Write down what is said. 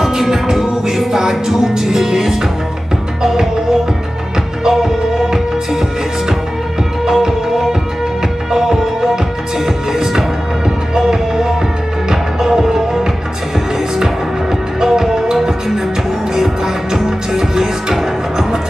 What can I do if I do till it's gone? Oh, oh, till it's gone. Oh, oh, till it's gone. Oh, oh, till it's gone. Oh, what can I do if I do till it's gone? I'ma